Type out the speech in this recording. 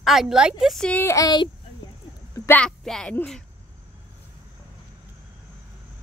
I'd like to see a back bend.